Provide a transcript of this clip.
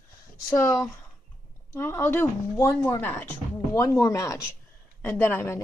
So, I'll do one more match. One more match. And then I'm ending.